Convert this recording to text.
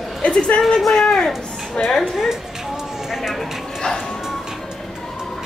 It's exactly like my arms. My arms hurt?